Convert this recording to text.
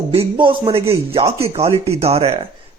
Big boss ಮನೆಗೆ ಯಾಕೆ ಕಾಲಿಟ್ಟಿದ್ದಾರೆ?